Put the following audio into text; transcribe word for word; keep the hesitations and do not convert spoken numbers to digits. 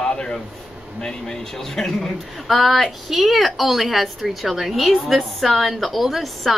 Father of many, many children. Uh, he only has three children. He's the son, the oldest son.